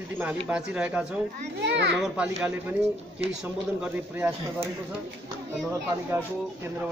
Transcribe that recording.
स्थितिमा हामी बाँचिरहेका छौँ र नगरपालिकाले पनि केही सम्बोधन गर्ने प्रयास त गरेको छ। नगरपालिकाको केन्द्र।